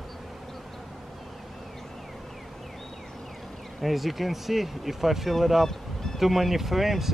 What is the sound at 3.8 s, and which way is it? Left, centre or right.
Speech, centre.